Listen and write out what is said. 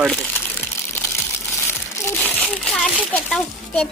काट देता हूँ।